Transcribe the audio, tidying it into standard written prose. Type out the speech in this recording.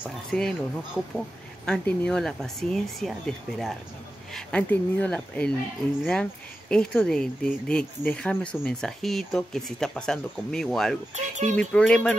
Para hacer el horóscopo han tenido la paciencia de esperarme. Han tenido el gran esto de dejarme su mensajito, que si está pasando conmigo algo. Y mi problema.